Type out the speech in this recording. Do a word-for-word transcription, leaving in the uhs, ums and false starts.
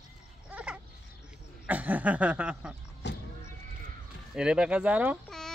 ایره به زهرا؟